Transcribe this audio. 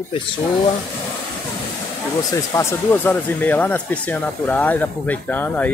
Pessoa. E vocês passam 2 horas e meia lá nas piscinas naturais, aproveitando aí.